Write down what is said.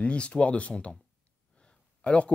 L'histoire de son temps. Alors qu'au